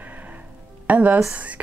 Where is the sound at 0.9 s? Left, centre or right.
Right.